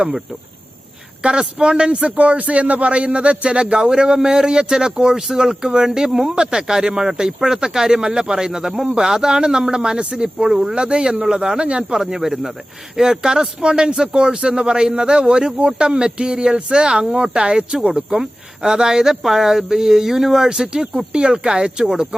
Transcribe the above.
വിട്ടു. Correspondence course എന്ന് പറയുന്നത് ചില ഗൗരവമേറിയ ചില കോഴ്സുകൾക്ക് വേണ്ടി മുമ്പത്തെ കാര്യമാണ് കേട്ടോ, ഇപ്പോഴത്തെ കാര്യമല്ല പറയുന്നത്. മുമ്പ് അതാണ് നമ്മുടെ മനസ്സിൽ ഇപ്പോൾ ഉള്ളത് എന്നുള്ളതാണ് ഞാൻ പറഞ്ഞു വരുന്നത്. കറസ്പോണ്ടൻസ് കോഴ്സ് എന്ന് പറയുന്നത് ഒരു കൂട്ടം മെറ്റീരിയൽസ് അങ്ങോട്ട് അയച്ചു കൊടുക്കും. അതായത് യൂണിവേഴ്സിറ്റി കുട്ടികൾക്ക് അയച്ചു കൊടുക്കും.